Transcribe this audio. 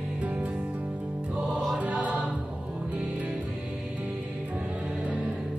Con amor y libertad.